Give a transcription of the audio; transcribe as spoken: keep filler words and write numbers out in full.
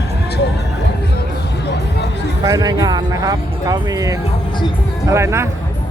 ภายในงานนะครับ เขามี อะไรนะ